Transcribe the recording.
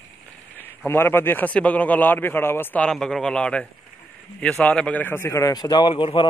हमारे पास ये खसी बकरों का लाट भी खड़ा हुआ, 17 बकरों का लाट है। ये सारे बकरे खसी खड़े हैं। सजावल goat farm.